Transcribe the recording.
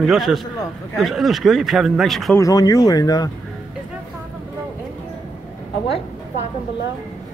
It looks good if you have nice clothes on you and. Is there Five and Below in here? A what? Five and Below?